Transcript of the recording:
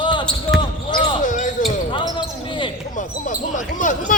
조정 좋아. 나이스, 나이스. 다음 준비. 손만, 손만, 손만, 손만, 손만.